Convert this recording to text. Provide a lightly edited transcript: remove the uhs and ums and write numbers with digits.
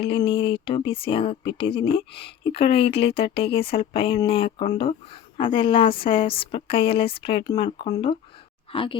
ನೀರಿಟ್ಟು ಬಿಸಿ ಆಗಕ್ಕೆ ಬಿಟ್ಟಿದ್ದೀನಿ. ಈ ಕಡೆ ಇಡ್ಲಿ ತಟ್ಟೆಗೆ ಸ್ವಲ್ಪ ಎಣ್ಣೆ ಹಾಕ್ಕೊಂಡು ಅದೆಲ್ಲ ಕೈಯಲ್ಲೇ ಸ್ಪ್ರೆಡ್ ಮಾಡಿಕೊಂಡು ಹಾಗೆ.